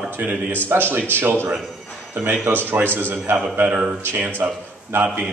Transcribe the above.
Opportunity, especially children, to make those choices and have a better chance of not being.